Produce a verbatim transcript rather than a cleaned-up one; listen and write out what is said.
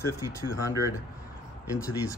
fifty-two hundred into these.